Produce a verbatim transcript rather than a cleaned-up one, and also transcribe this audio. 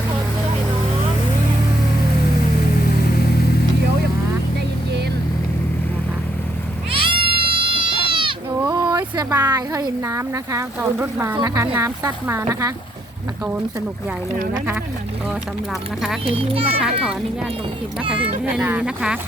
เดี๋ยวอย่าใจเย็น นะคะ โอ้ยสบายเขาเห็นน้ำนะคะ ตอนรถมานะคะ น้ำซัดมานะคะตะโกนสนุกใหญ่เลยนะคะก็สำหรับนะคะคลิปนี้นะคะ ขออนุญาตลงคลิปนะคะเพียงแค่นี้นะคะ